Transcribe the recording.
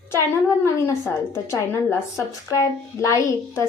चॅनलवर नवीन असाल तर चॅनलला सबस्क्राईब, लाईक.